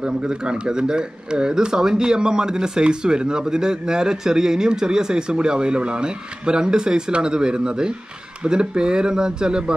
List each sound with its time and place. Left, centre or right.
0.0 s speech: right